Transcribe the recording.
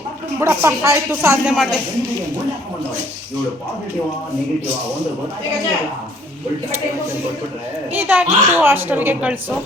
ಬಿಡಪ್ಪ, ಆಯಿತು, ಸಾಧನೆ ಮಾಡಿದೆ. ಇದಾಗಿತ್ತು ಹಾಸ್ಟೆಲ್ಗೆ ಕಳಿಸು.